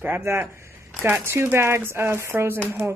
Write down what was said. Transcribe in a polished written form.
Grab that. Got 2 bags of frozen whole